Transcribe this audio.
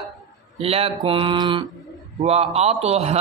لكم وأطهر.